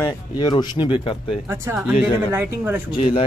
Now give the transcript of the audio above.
ये रोशनी भी करते हैं। अच्छा, अंधेरे में लाइटिंग वाला शूज। जी।